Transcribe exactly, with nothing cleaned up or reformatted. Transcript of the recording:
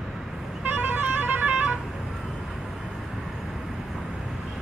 (no speech)